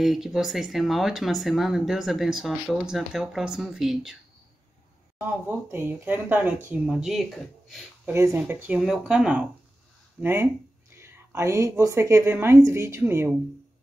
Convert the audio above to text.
Que vocês tenham uma ótima semana. Deus abençoe a todos. Até o próximo vídeo. Ó, voltei. Eu quero dar aqui uma dica. Por exemplo, aqui o meu canal, né? Aí você quer ver mais vídeo meu.